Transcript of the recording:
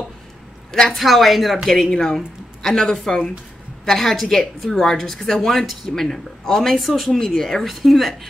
That's how I ended up getting, you know, another phone that I had to get through Rogers because I wanted to keep my number. All my social media, everything that